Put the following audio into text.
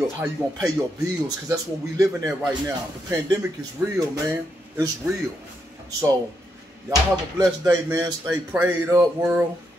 How you gonna pay your bills? Because that's what we living at right now. The pandemic is real, man. It's real. So, y'all have a blessed day, man. Stay prayed up, world.